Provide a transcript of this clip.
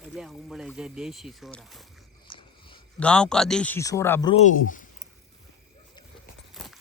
એટલે ઉંબળે જે દેશી સોરા. ગાંવ કા દેશી સોરા બ્રો.